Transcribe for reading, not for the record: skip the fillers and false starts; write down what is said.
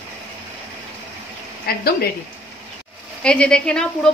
একদম রেডি। এই যে দেখে নাও পুরো।